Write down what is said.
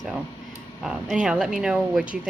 So anyhow, let me know what you think.